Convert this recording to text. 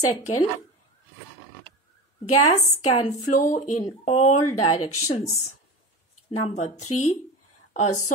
Second, gas can flow in all directions. Number 3, a